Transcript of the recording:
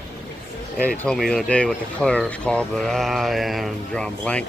Eddie told me the other day what the color is called, but I am drawing blank.